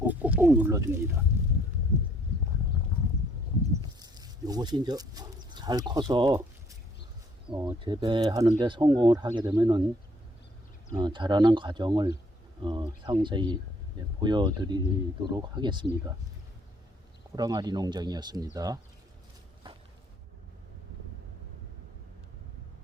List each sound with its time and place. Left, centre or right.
0.1 s speech: centre
4.0 s speech: centre
10.9 s speech: centre
17.3 s speech: centre
19.6 s a sound: centre